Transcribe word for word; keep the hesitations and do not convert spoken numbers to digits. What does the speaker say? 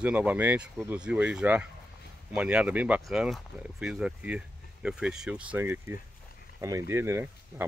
Novamente, produziu aí já uma ninhada bem bacana. Eu fiz aqui, eu fechei o sangue aqui, a mãe dele, né? A